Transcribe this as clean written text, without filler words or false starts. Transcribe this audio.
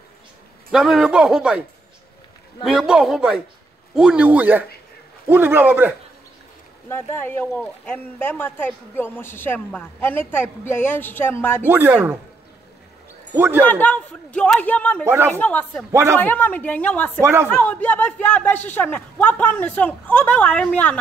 Na me mebɔ ho ban. Mebɔ ho ban. Wonni wuyɛ. Wonni bra mabrɛ. Na da yɛwɔ mmarima type bi a wɔhwehwɛ mmaa ɛne type bi a yɛnhwehwɛ mmaa bi. Wo deɛ no. Wo deɛ no. Madamfo deɛ ɔyɛ ma me deɛ ɛnyɛ w'asɛm. Deɛ ɔyɛ ma me deɛ ɛnyɛ w'asɛm. A obi aba fie a bɛhwehwɛ me a wapam ne so wobɛware me ana?